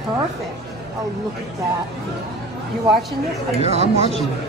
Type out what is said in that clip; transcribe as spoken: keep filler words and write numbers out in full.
Perfect. Oh, look at that. You watching this? Yeah, I'm watching.